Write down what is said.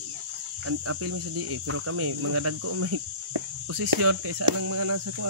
Apil mi sa DA pero kami mga dagko may posisyon kaysa nang mga nasa kuan.